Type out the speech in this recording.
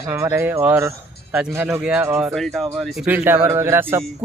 हमारे, और ताजमहल हो गया और एफिल टावर वगैरह सब।